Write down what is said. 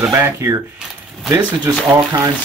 The back here, this is just all kinds.